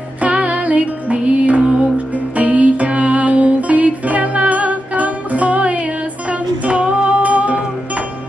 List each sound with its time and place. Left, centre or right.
0.2 s music: right
1.6 s music: right
2.3 s music: right